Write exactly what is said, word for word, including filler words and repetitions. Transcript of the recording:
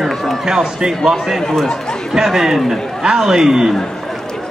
From Cal State Los Angeles, Kevin Alley.